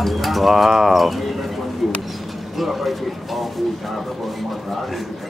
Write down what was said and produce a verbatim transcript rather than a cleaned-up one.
ว้าว มีพระชนอยู่ เพื่อไปปิดทองบูชาพระบรมสารีริก